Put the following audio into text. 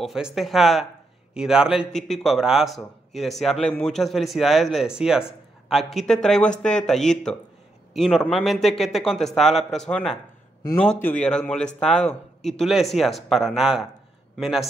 O festejada y darle el típico abrazo y desearle muchas felicidades, le decías: aquí te traigo este detallito. Y normalmente, ¿qué te contestaba la persona? No te hubieras molestado. Y tú le decías: para nada, me nació.